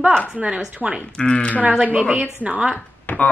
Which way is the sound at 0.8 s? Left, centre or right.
Centre.